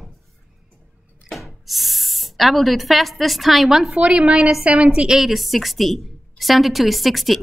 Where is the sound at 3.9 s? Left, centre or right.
Right.